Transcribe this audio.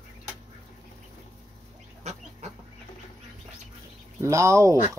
Blau.